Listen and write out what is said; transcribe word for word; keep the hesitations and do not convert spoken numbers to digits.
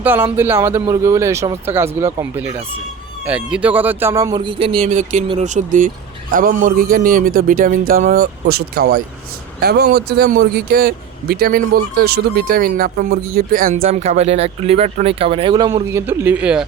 তো আলহামদুলিল্লাহ আমাদের মুরগিগুলো এই সমস্ত কাজগুলো কমপ্লিট আছে। এক দ্বিতীয় কথা হচ্ছে আমরা মুরগিকে নিয়মিত কৃমির ওষুধ দিই এবং মুরগিকে নিয়মিত ভিটামিন জাতীয় ওষুধ খাওয়াই। এবং হচ্ছে যে মুরগিকে ভিটামিন বলতে শুধু ভিটামিন না, আপনার মুরগিকে একটু এনজাইম খাওয়াইলেন, একটু লিভার টনিক খাওয়াইলেন, এগুলো মুরগি কিন্তু।